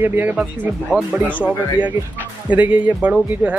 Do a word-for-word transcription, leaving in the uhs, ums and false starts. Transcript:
ये भैया के पास, क्योंकि बहुत बड़ी शॉप है भैया की। ये देखिए ये बड़ों की जो है।